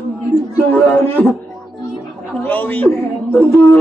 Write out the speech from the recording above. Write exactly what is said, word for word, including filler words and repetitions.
Chloe.